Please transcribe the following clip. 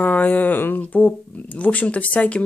По, в общем-то, всяким.